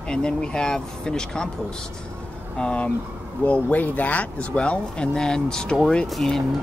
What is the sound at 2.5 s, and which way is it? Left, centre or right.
Speech, centre.